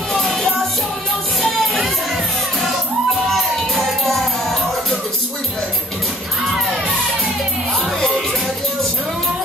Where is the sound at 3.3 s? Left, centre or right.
Centre.